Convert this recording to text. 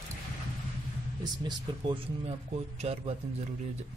इस miss proportion में आपको चार बातें ज़रूरी।